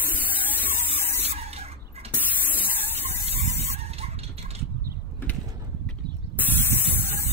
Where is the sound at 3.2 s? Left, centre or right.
Right.